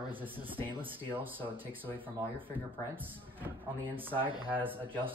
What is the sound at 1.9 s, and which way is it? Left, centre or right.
Speech, centre.